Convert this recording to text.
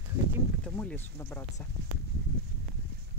Хотим к тому лесу добраться.